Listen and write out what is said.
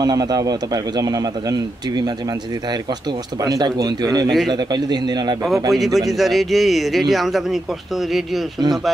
जमानामा त अब तपाईँहरूको जमानामा त झन् टिभीमा चाहिँ मान्छे देख्दाखेरि कस्तो कस्तो भन्ने टाइपको हुन्थ्यो होइन, मान्छेलाई त कहिले देखिँदैन होला। अब पहिले पहिले त रेडियो आउँदा पनि कस्तो रेडियो सुन्न पाए।